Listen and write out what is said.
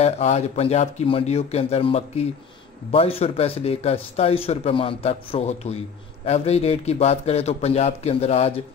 आज पंजाब की मंडियों के अंदर मक्की 2200 रुपये से लेकर 2700 रुपये मान तक फ़रोख्त हुई। एवरेज रेट की बात करें तो पंजाब के अंदर आज।